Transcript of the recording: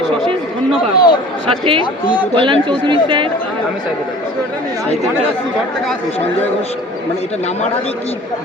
অশেষ ধন্যবাদ। সাথে কল্যাণ চৌধুরী স্যার। সঞ্জয় ঘোষ, মানে এটা নামার আগে কি?